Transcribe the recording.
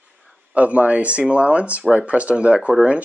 of my seam allowance where I pressed under that 1/4 inch.